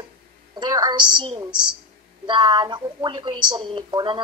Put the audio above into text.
There are scenes na nahuhuli ko yung sarili ko na.